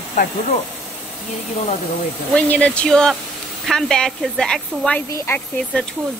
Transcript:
把主轴移动到这个位置。 We need to come back the XYZ axis to.